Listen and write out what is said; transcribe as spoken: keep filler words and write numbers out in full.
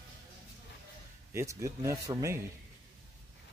It's good enough for me.